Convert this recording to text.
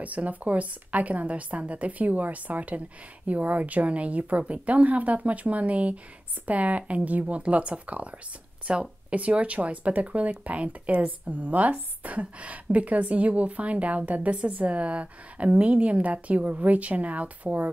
And of course, I can understand that if you are starting your art journey, you probably don't have that much money spare and you want lots of colors. So it's your choice, but acrylic paint is a must because you will find out that this is a medium that you are reaching out for.